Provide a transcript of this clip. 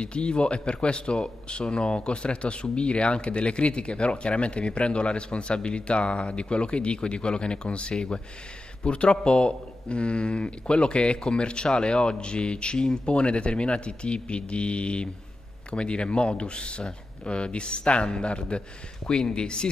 Positivo e per questo sono costretto a subire anche delle critiche, però chiaramente mi prendo la responsabilità di quello che dico e di quello che ne consegue. Purtroppo quello che è commerciale oggi ci impone determinati tipi di, come dire, modus, di standard, quindi si